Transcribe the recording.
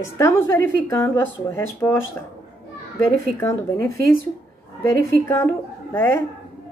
Estamos verificando a sua resposta, verificando o benefício, verificando, né,